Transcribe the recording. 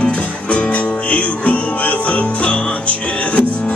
You roll with the punches.